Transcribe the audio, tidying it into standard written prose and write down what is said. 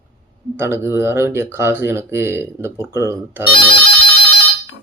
தனக்கு வர வேண்டிய காசு எனக்கு இந்த பொற்கொல்லர் வந்து தரணும்.